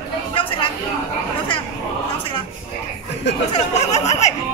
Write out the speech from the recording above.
休息啦，休息啦，休息啦，休息啦！喂喂喂喂！